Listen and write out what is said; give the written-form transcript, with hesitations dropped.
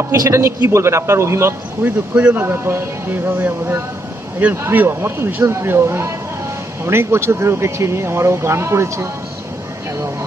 আপনি সেটা নিয়ে কি বলবেন, আপনার অভিমত? খুবই দুঃখজনক ব্যাপার যে এইভাবে আমাদের একজন প্রিয়, আমার তো ভীষণ প্রিয়, আমি অনেক বছর ধরে ওকে চিনি, আমারও গান করেছে এবং